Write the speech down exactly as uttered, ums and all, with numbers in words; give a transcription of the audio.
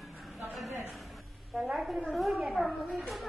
Καλά Χριστούγεννα.